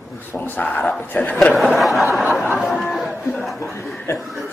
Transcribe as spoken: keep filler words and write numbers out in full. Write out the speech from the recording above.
Wong sarap.